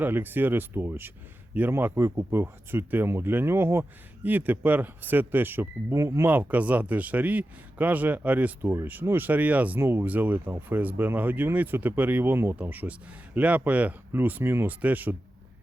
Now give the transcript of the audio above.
Олексій Арестович. Єрмак викупив цю тему для нього, і тепер все те, що мав казати Шарій, каже Арестович. Ну і Шарія знову взяли там ФСБ на годівницю, тепер і воно там щось ляпає, плюс-мінус те, що.